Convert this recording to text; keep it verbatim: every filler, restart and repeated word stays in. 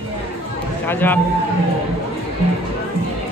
Ciao, ciao.